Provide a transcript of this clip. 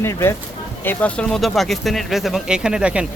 Dress, এই পাঁচটার মধ্যে পাকিস্তানি ড্রেস। এবং এখানে দেখেন।